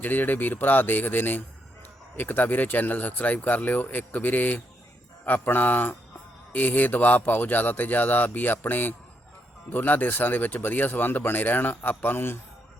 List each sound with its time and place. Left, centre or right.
0.0 s speech: left